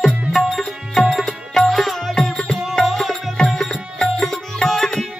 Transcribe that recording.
ஆவி போன பின் சுடுவதின்.